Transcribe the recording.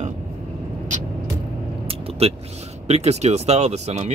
Та тъй. Приказки да става да се намира.